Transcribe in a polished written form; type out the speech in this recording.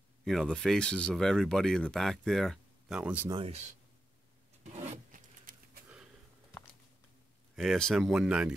You know, the faces of everybody in the back there. That one's nice. ASM 190.